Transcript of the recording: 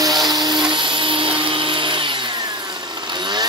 (no speech)